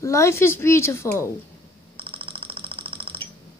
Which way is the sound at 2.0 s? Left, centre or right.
Right.